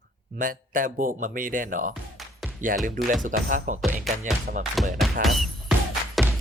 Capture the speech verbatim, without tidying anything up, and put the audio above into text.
မတ်တပ်ဖို့မမေ့နဲ့နော် อย่าลืมดูแลสุขภาพของตัวเองกันอย่างสม่ำเสมอนะครับ။